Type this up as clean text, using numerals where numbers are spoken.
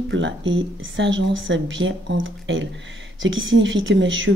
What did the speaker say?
Et s'agencent bien entre elles. Ce qui signifie que mes cheveux